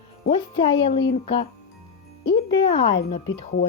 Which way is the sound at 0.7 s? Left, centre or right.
Left.